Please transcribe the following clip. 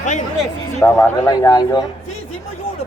ตาหวานกำลังย่างอยู่ 40 มาอยู่